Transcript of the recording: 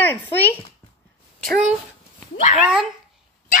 3, 2, 1.